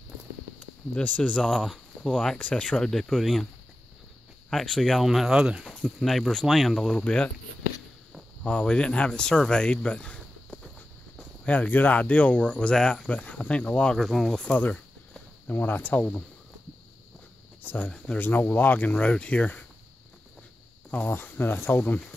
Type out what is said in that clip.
This is a little access road they put in. I actually got on the other neighbor's land a little bit. We didn't have it surveyed, but we had a good idea where it was at, but I think the loggers went a little further than what I told them. So there's an old logging road here that I told them.